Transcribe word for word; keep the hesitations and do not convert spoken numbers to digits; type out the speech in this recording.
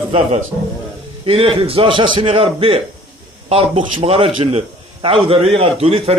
باباس. إنك نكزاش سيني غير ربي. ربك تشمغ غير الجنة. عاود ري غير دوني.